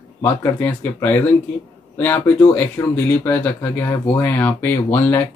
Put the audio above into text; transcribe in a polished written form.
बात करते हैं इसके प्राइसिंग की, तो यहाँ पे जो ex-showroom Delhi price रखा गया है वो है यहाँ पे 1 लाख।